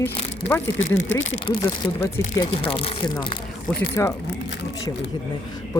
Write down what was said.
21,30 тут за 125 грам ціна. Ось оця взагалі вигідна.